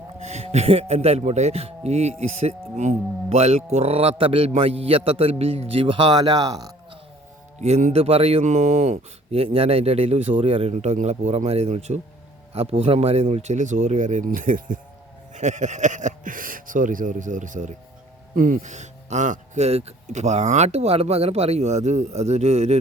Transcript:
എന്തായാലും പോട്ടെ. ഈ ബൽ കുറത്ത ബിൽ മയ്യത്തൽ ബിൽ ജിബാല എന്ത് പറയുന്നു? ഞാൻ അതിന്റെ ഇടയിൽ ഒരു സോറി പറയുന്നു കേട്ടോ. നിങ്ങളെ പൂറന്മാരെ എന്ന് വിളിച്ചു. ആ പൂറന്മാരെ എന്ന് വിളിച്ചാൽ സോറി പറയുന്നുണ്ട്. Sorry sorry sorry sorry. ആ പാട്ട് പാടുമ്പോൾ അങ്ങനെ പറയും. അതൊരു ഒരു.